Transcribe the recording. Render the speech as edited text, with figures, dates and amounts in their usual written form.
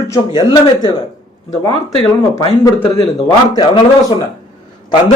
எல்லாமே தேவை. இந்த வார்த்தைகளை நம்ம பயன்படுத்துறதே இல்லை. இந்த வார்த்தை அதனாலதான் சொன்னேன், தங்க.